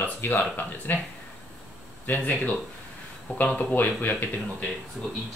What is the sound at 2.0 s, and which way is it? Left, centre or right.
Speech, left.